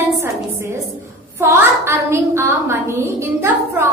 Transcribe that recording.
And services for earning a money in the